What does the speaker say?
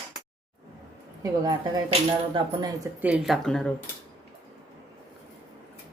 हे बघा, आता काय करणार आहोत आपण, ह्याच्यात तेल टाकणार आहोत.